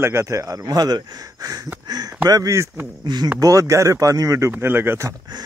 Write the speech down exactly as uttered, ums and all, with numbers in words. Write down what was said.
लगा था यार, मादर मैं भी बहुत गहरे पानी में डूबने लगा था।